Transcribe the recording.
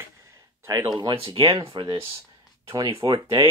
Titled once again for this 24th day.